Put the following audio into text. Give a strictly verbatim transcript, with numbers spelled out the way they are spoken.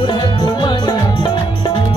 है कुमारिया।